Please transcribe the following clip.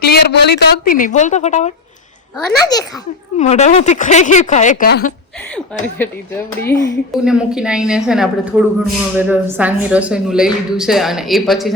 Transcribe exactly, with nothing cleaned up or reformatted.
Clear બોલી તો શકતી નહીં, બોલ તો ફટાફટ. હવે ના દેખાય. મોઢામાંથી ખાઈ ગયું ખાય કા મારી બેટી જબડી. ને મૂકીને આવીને છે ને આપણે થોડું ઘણું હવે સાંજની રસોઈનું લઈ લીધું છે અને એ પછી.